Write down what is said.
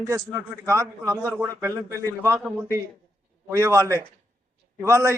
పనిచేస్తున్నటువంటి కార్మికులందరూ కూడా బెల్లంపల్లి నివాసం ఉండి పోయేవాళ్లే. ఇవాళ.